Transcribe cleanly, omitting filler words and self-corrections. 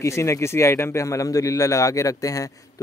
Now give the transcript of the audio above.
किसी न किसी आइटम पे हम अल्हम्दुलिल्लाह लगा के रखते हैं। तो।